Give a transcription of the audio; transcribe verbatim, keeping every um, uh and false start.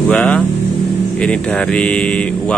Dua ini dari.